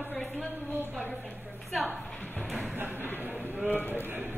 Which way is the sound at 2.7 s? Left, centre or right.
Right.